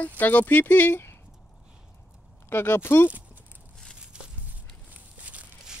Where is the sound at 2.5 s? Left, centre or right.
Left.